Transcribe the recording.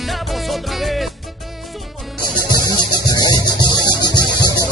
Otra vez.